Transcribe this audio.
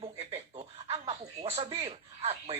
Epekto ang makukuha sa beer at may